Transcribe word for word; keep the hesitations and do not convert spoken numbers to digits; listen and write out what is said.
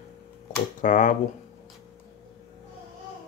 Com o cabo.